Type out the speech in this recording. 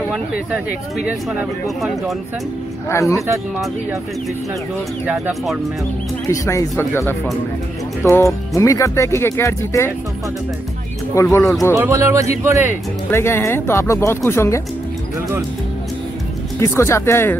One pacer experience one, I would go for Johnson. And उसके साथ मावी या फिर कृष्णा, जो ज़्यादा फॉर्म में है। कृष्णा इस वक्त ज़्यादा फॉर्म में है। तो उम्मीद करते हैं कि केकेआर जीते। Let's hope for the best. कोलबोल। गोल बोल जीतबो रे। चले गए हैं तो आप लोग बहुत खुश होंगे। बिल्कुल। किसको चाहते हैं?